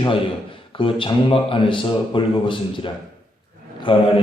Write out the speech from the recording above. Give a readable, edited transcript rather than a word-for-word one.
취하여 그 장막 안에서 벌거벗은지라. 가나안의.